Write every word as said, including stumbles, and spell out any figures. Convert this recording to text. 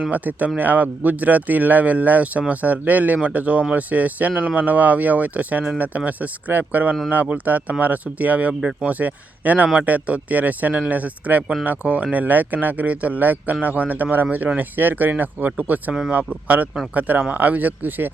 માંથી તમને આવા ગુજરાતી લાઈવ લાઈવ સમાચાર ડેલી માટે જોવા મળશે. ચેનલમાં નવા આવ્યા હોય તો ચેનલને તમે સબસ્ક્રાઈબ કરવાનું ના ભૂલતા, તમારા સુધી આવી અપડેટ પહોંચે એના માટે. તો અત્યારે ચેનલને સબસ્ક્રાઈબ કરી નાખો અને લાઇક ના કરી હોય તો લાઇક કરી નાખો અને તમારા મિત્રોને શેર કરી નાખો કે ટૂંક જ સમયમાં આપણું ભારત પણ ખતરામાં આવી શક્યું છે.